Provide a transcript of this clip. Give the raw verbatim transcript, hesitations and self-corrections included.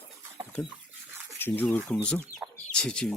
Bakın üçüncü burkumuzun civcivleri.